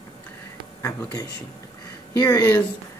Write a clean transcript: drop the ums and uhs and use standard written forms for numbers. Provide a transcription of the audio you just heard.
Application. Here is